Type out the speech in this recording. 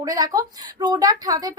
করে দেখো, প্রোডাক্ট হাতে।